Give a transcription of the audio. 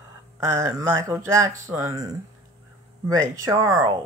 And Michael Jackson, Ray Charles.